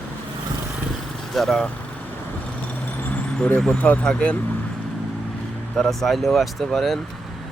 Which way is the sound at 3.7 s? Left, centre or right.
Left.